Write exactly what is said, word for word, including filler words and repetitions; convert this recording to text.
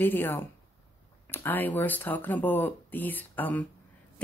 Video, I was talking about these um.